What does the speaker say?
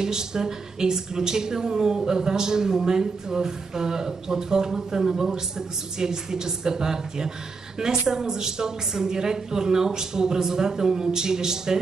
Училища е изключително важен момент в платформата на Българската социалистическа партия. Не само защото съм директор на общо образователно училище,